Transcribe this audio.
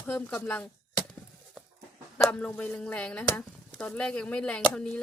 พิ่มกำลัง ตำลงไปแรงๆนะคะ ตอนแรกยังไม่แรงเท่านี้